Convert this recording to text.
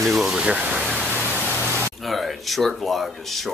New over here. All right, short vlog is short.